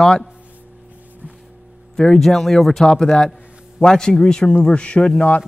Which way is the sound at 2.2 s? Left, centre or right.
Centre.